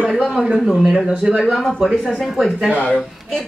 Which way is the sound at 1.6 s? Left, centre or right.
Centre.